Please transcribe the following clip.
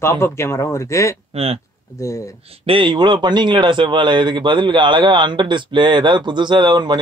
Pop-up கேமராவும் இருக்கு. அது டேய் இவ்வளவு பண்ணீங்களேடா செவ்வால, இதுக்கு பதில் அழகா அண்டர் டிஸ்பிளே ஏதாவது புதுசா ஏதாவது ஒன்று பண்ணி.